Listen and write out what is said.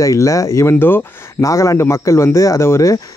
இல்லை. Even though Nagaland மக்கள் வந்து அதை ஒரு